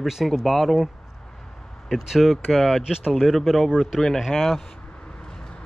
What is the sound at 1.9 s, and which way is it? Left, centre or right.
Speech, centre.